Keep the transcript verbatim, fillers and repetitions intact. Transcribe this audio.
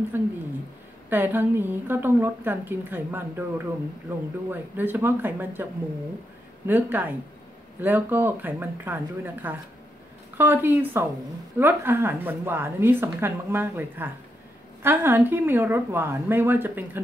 ข้างดี แต่ทั้งนี้ก็ต้องลดการกินไขมันโดยรวมลงด้วย โดยเฉพาะไขมันจากหมู เนื้อไก่ แล้วก็ไขมันทรานด้วยนะคะ ข้อที่สองลดอาหารหวานๆอันนี้สำคัญมากๆเลยค่ะ อาหารที่มีรสหวานไม่ว่าจะเป็นข